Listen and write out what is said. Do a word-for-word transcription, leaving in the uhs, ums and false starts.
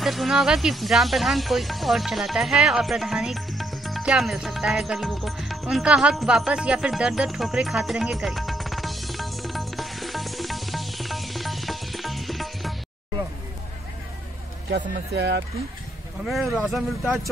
तो सुना होगा कि ग्राम प्रधान कोई और चलाता है और प्रधानी क्या मिल सकता है गरीबों को, उनका हक वापस या फिर दर दर ठोकरे खाते रहेंगे गरीब। क्या समस्या है आपकी? हमें राशन मिलता है।